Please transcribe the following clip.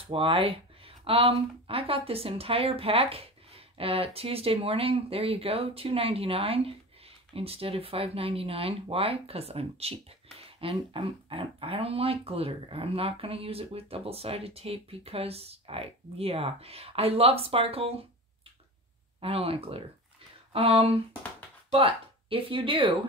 Why? I got this entire pack Tuesday morning. There you go, $2.99 instead of $5.99. Why? Because I'm cheap. And I don't like glitter. I'm not going to use it with double-sided tape because I love sparkle. I don't like glitter. But if you do,